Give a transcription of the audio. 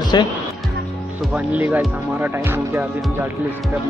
से। तो finally guys हमारा टाइम हो गया, अभी हम जाटली से।